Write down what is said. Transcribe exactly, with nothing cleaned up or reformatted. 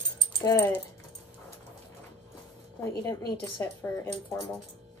Good. Well, you don't need to sit for informal.